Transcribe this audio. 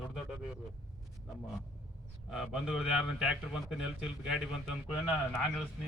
ದೊಡ್ಡ ದೊಡ್ಡ ಇವರು ನಮ್ಮ ಬಂಧುಗಳು ಯಾರನ್ನ ಟ್ಯಾಕ್ಟರ್ ಬಂತು, ನೆಲ್ ಚೀಲದ ಗಾಡಿ ಬಂತು ಅಂದ್ಕೊಳ್ಳೋಣ, ನಾನು ಇಳಿಸ್ತೀನಿ.